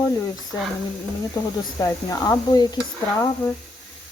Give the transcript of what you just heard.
І все, мені того достатньо. Або якісь трави.